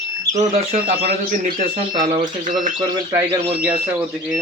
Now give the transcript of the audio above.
তো দর্শক, আপনারা যদি নিতে চান তাহলে অবশ্যই যোগাযোগ করবেন। টাইগার মুরগি আছে ওদিকে।